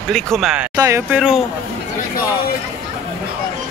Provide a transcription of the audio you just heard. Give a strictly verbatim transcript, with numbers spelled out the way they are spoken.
Glico Man. Tayo pero.